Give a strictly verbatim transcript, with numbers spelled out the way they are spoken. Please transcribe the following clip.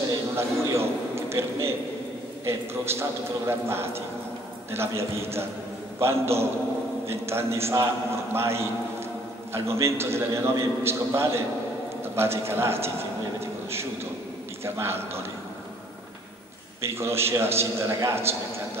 In un augurio che per me è stato programmatico nella mia vita, quando vent'anni fa, ormai al momento della mia nomina episcopale, l'abate Calati, che voi avete conosciuto, di Camaldoli, mi riconosceva sin da ragazzo perché andavo